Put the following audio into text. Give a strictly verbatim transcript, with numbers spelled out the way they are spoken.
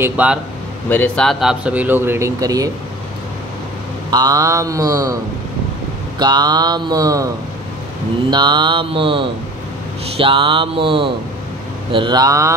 एक बार मेरे साथ आप सभी लोग रीडिंग करिए। आम, काम, नाम, शाम, राम।